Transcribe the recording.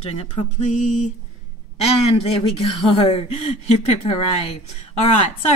Doing it properly. And there we go. Hip hip hooray. All right, so